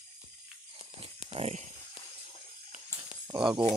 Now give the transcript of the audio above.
Aí. Lagoa.